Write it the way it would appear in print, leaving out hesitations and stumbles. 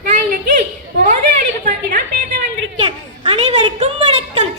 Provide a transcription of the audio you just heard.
நான் இன்னைக்கு போதை ஒழிப்பு பத்தி தான் பேச வந்திருக்கேன். அனைவருக்கும் வணக்கம்.